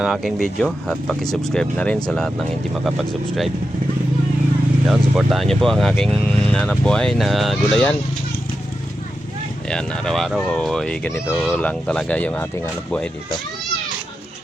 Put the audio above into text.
Ang aking video at paki-subscribe na rin sa lahat ng hindi makapag-subscribe. Yan, suportahan niyo po ang aking hanap buhay na gulayan. Ayan, araw-araw ay ganito lang talaga yung aking hanap buhay dito.